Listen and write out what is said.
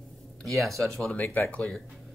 Yeah, so I just want to make that clear.